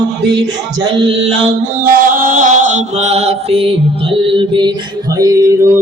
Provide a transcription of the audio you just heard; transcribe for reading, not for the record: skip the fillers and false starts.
রব্বি জাল্লাল্লাহ মা ফি কলবি।